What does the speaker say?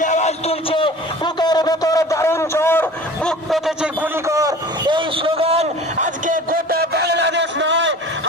আওয়াজ তুলছে, বুকের ভেতর দারুণ ঝড়, বুক পেতেছে গুলি কর। এই স্লোগান আজকে গোটা বাংলাদেশ নয়।